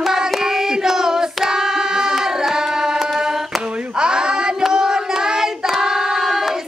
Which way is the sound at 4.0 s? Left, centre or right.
Right.